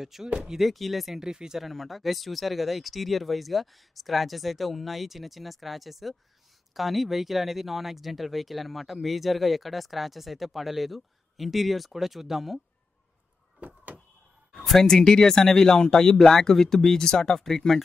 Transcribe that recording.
ఇదే keyless entry feature అనమాట. Guys, చూసారు కదా, ఎక్స్టీరియర్ వైజ్గా స్క్రాచెస్ అయితే ఉన్నాయి, చిన్న చిన్న స్క్రాచెస్. కానీ వెహికల్ అనేది non accidental vehicle అనమాట. మేజర్గా ఎక్కడ స్క్రాచెస్ అయితే పడలేదు. ఇంటీరియర్స్ కూడా చూద్దాము ఫ్రెండ్స్. ఇంటీరియర్స్ అనేవి ఇలా ఉంటాయి, black with beige sort of treatment.